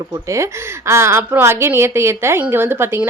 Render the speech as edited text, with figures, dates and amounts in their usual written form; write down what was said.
போட்டு. அப்புறம் அகைன் ஏற்ற ஏற்ற இங்கே வந்து பார்த்தீங்கன்னா.